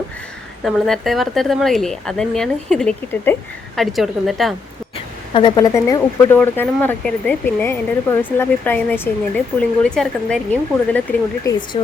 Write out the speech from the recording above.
നമ്മൾ നേരത്തെ വറുത്തെടുത്ത മുളകില്ലേ, അത് തന്നെയാണ് ഇതിലേക്ക് ഇട്ടിട്ട് അടിച്ചു കൊടുക്കുന്നത് കേട്ടോ. അതേപോലെ തന്നെ ഉപ്പിട്ട് കൊടുക്കാനും മറക്കരുത്. പിന്നെ എന്റെ ഒരു പേഴ്സണൽ അഭിപ്രായം എന്ന് വെച്ച് കഴിഞ്ഞാൽ പുളിയും കൂടി ചേർക്കുന്നതായിരിക്കും കൂടുതൽ ഇത്തിരി കൂടി ടേസ്റ്റ്.